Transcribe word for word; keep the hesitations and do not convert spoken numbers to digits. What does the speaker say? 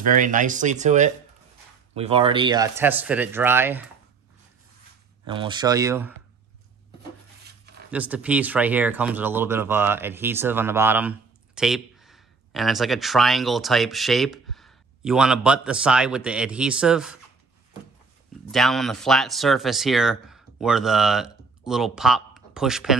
Very nicely to it. We've already uh, test fit it dry, and we'll show you. Just the piece right here comes with a little bit of uh, adhesive on the bottom, tape, and it's like a triangle type shape. You wanna butt the side with the adhesive down on the flat surface here where the little pop push pin.